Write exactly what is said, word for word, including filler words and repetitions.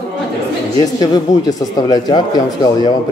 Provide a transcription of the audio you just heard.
Если вы будете составлять акт, я вам сказал, я вам.